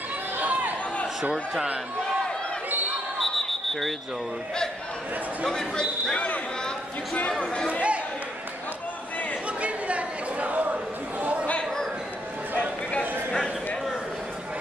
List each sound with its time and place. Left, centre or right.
0.4 s chatter: right
3.2 s a sound: centre
5.5 s speech: centre
6.1 s speech: left
7.2 s speech: left
9.6 s a sound: right